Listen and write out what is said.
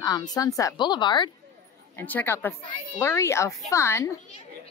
Sunset Boulevard and check out the flurry of fun.